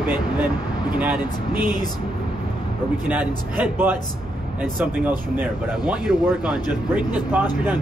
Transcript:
Bit, and then we can add in some knees, or we can add in some headbutts and something else from there. But I want you to work on just breaking his posture down.